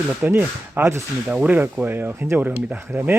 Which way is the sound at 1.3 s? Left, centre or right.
Centre.